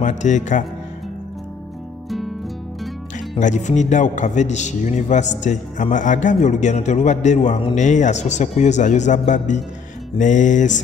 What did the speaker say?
Mateeka nga gifunidde awo Cavendish University. Agambye olugendo telubadde lwangu, naye asoose kuyozaayoza Barbie ne.